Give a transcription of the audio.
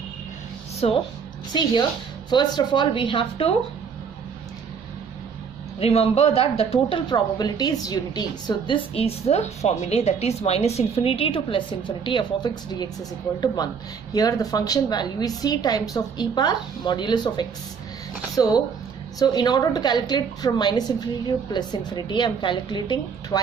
So see here, first of all we have to remember that the total probability is unity. So this is the formula, that is minus infinity to plus infinity f of x dx is equal to 1. Here the function value is c times of e power modulus of x. So in order to calculate from minus infinity to plus infinity, I am calculating twice.